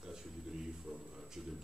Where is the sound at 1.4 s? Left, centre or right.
Centre.